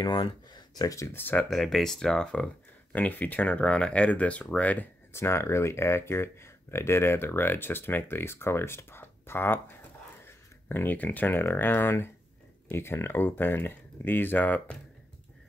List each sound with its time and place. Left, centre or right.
0.6 s a sound: left
1.1 s speech: left
1.5 s speech: centre; by 4.8 s left
5.1 s speech: left